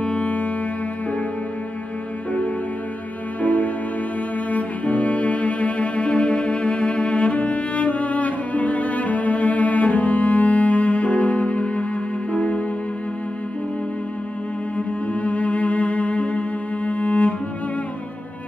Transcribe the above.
(no speech)